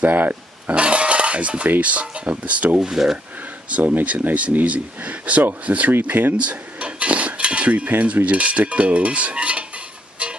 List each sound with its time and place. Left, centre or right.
0.0 s speech: right
0.7 s cutlery: right
2.8 s speech: centre
4.0 s cutlery: right
6.0 s speech: right
6.5 s cutlery: right